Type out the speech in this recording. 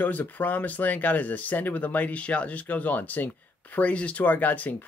Chose the promised land. God has ascended with a mighty shout. It just goes on. Sing praises to our God. Sing